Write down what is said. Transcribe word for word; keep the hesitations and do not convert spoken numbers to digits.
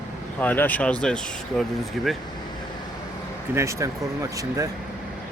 Hala şarjdayız gördüğünüz gibi. Güneşten korunmak için de.